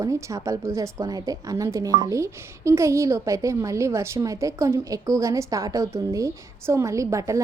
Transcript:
చేపల పులుసు వేసుకొని అయితే అన్నం తినేయాలి. ఇంకా ఈ లోపు అయితే మళ్ళీ వర్షం అయితే కొంచెం ఎక్కువగానే స్టార్ట్ అవుతుంది. సో మళ్ళీ బట్టలు.